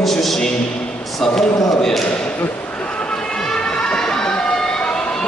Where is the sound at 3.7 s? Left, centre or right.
Centre.